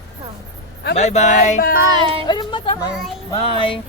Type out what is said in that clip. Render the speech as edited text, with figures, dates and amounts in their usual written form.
Bye bye. Bye. Bye.